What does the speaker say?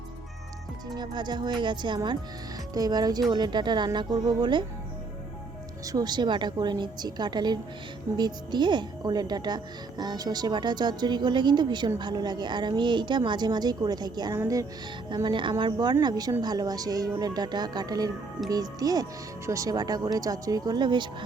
চিচিঙ্গা ভাজা হয়ে গেছে আমার। তো এবার ওই যে ওলের ডাঁটা রান্না করব বলে সর্ষে বাটা করে নিচ্ছি। কাঁঠালের বীজ দিয়ে ওলের ডাঁটা সর্ষে বাটা চচ্চড়ি করলে কিন্তু ভীষণ ভালো লাগে। আর আমি এইটা মাঝে মাঝেই করে থাকি। আর আমাদের মানে আমার বর না ভীষণ ভালোবাসে এই ওলের ডাঁটা কাঁঠালের বীজ দিয়ে সর্ষে বাটা করে চচ্চড়ি করলে বেশ।